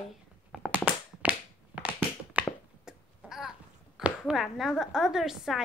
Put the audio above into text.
Crap, now the other side.